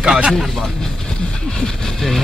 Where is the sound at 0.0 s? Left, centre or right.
Right.